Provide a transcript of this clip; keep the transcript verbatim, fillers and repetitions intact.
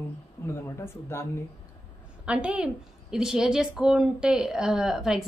ఉన్నదనమాట. So దాన్ని అంటే ఇది షేర్ చేసుకుంటే, ఫర్.